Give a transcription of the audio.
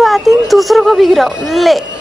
आती दूसरों को भी गिराओ ले।